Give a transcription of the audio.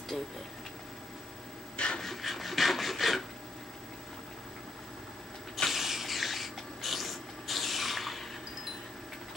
Stupid.